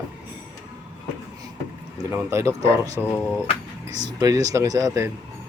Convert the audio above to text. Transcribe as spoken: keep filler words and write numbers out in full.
Hindi naman tayo doktor, so experience lang sa atin.